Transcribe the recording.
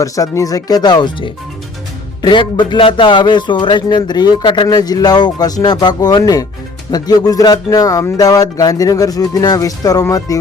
વરસાદની શક્યતાઓ છે. ટ્રેક બદલાતા હવે સૌરાષ્ટ્રના દરિયાકાંઠાના જિલ્લાઓ, કચ્છના ભાગો અને મધ્ય ગુજરાતના અમદાવાદ, ગાંધીનગર સુધીના વિસ્તારોમાં.